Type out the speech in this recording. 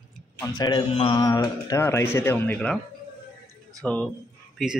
One side ఉన్న rice అయితే ఉంది ఇక్కడ. So pieces.